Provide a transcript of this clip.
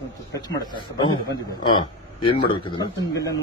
Touch ಮಾಡಿ sir, ಬಂದಿದೆ ಬಂದಿದೆ. ಏನ್ ಮಾಡ್ಬೇಕು ಇದನ್ನ? ಸ್ವಲ್ಪ ನಿಮಗೆಲ್ಲ.